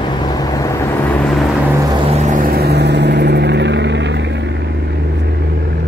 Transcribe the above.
(no speech)